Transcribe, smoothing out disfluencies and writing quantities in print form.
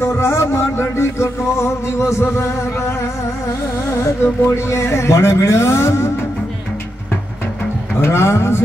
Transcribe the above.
રામા ડડી કનો દિવસ રાજ મોડીએ. બણે મિલન રામ.